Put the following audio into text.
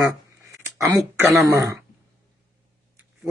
Amu kanama.